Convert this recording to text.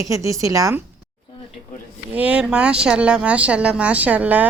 রেখে দিছিলাম। এ মাশাল্লাহ মাশাল্লাহ মাশাল্লাহ।